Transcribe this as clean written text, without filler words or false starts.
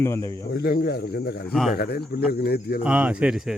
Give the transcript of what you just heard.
வந்தவையோ? இலங்கை சொந்தக்காரர். கடையில் பிள்ளைகளுக்கு நேர்த்தி. சரி சரி.